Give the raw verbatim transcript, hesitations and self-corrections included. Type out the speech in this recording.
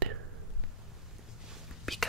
Because